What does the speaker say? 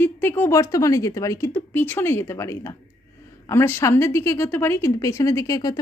থেকেও বর্তমানে যেতে পারি, কিন্তু পিছনে যেতে পারি না। আমরা সামনের দিকে এগোতে পারি, কিন্তু পেছনের দিকে এগোতে।